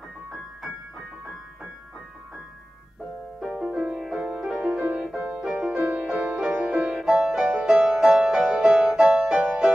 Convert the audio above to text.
(no speech)